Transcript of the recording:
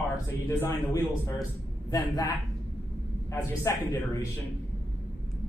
So you design the wheels first, then that as your second iteration.